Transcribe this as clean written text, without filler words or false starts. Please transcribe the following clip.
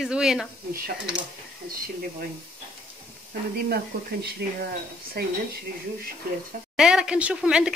زوينة. ان شاء الله هادشي اللي بغينا. أنا ديما هكا كنشريها صاينه، نشري جوج ثلاثة. راه كنشوفهم عندك.